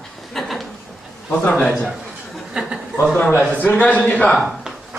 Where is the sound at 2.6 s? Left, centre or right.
Centre.